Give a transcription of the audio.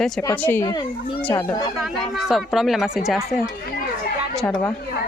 છે પછી ચાલો પ્રમિલા માસી જાશે ચારવા.